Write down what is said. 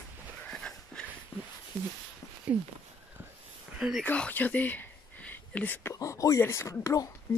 Là, les gars, regardez. Il y a les spots. Oh, il y a les spots blancs.